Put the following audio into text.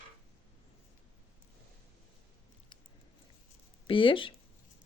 1.